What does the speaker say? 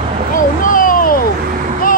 Oh no!